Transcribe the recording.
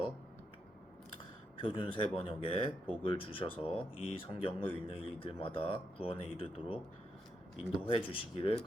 표준 새번역에 복을 주셔서 이 성경을 읽는 이들마다 구원에 이르도록 인도해 주시기를.